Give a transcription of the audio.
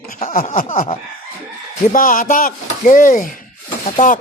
Di pa, hatak. Okay. Hatak.